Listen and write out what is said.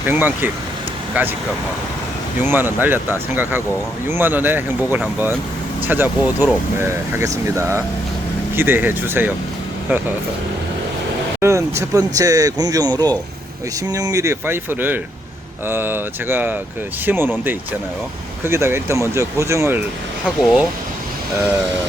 100만 킵 까짓거 뭐 6만원 날렸다 생각하고 6만원의 행복을 한번 찾아보도록 하겠습니다. 기대해 주세요. 첫 번째 공정으로 16mm 파이프를 제가 그 심어 놓은 데 있잖아요. 거기다가 일단 먼저 고정을 하고.